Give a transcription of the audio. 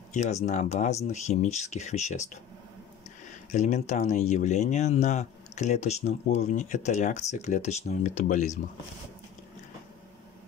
и разнообразных химических веществ. Элементарные явления на клеточном уровне – это реакции клеточного метаболизма.